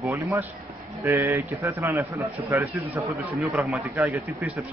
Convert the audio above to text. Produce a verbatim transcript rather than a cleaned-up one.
Πόλη μας ε, και θα ήθελα να, να τους ευχαριστήσω σε αυτό το σημείο πραγματικά, γιατί πίστεψαν.